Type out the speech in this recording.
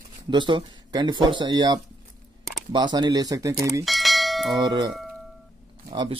दोस्तों candy force ये आप बआसानी ले सकते हैं कहीं भी, और आप।